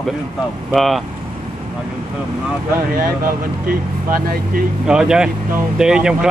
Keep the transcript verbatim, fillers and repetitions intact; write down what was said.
យើងទៅ បាទ ហើយយើងធ្វើមក ទៅហើយបើមិនជីកបានអីជីក អញ្ចឹងទេខ្ញុំ។